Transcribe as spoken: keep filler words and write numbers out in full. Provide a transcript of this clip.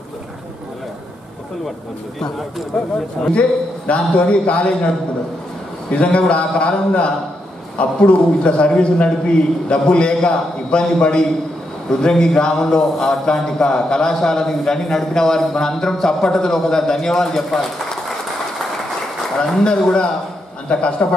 అంటే దాంతో కాలేజీ నడుపుతున్నారు. నిజంగా కూడా ఆ కాలంలో అప్పుడు ఇట్లా సర్వీసు నడిపి డబ్బు లేక ఇబ్బంది పడి రుద్రంగి గ్రామంలో అట్లాంటి కళాశాలని ఇవన్నీ నడిపిన వారికి మన అందరం చప్పట్లతో ఒకసారి ధన్యవాదాలు చెప్పాలి. వాళ్ళందరూ కూడా అంత కష్టపడి.